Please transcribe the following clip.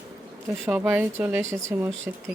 তো সবাই চলে এসেছে মসজিদ থেকে।